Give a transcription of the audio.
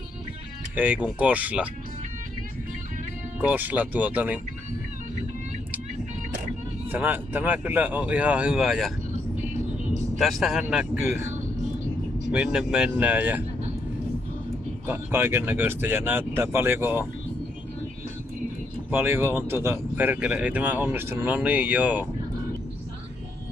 Ei kun Kosla. Kosla tuota niin. Tämä kyllä on ihan hyvä ja tästähän näkyy, minne mennään ja kaiken näköistä ja näyttää paljonko on tuota perkele, ei tämä onnistunut, no niin joo.